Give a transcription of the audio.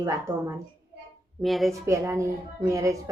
વાતો અમારી મેરેજ પહેલાંની, મેરેજ.